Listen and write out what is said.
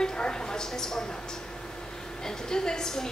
Are homogeneous or not. And to do this, we